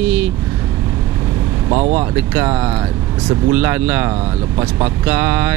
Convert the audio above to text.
Bawa dekat sebulan lah. Lepas pakai.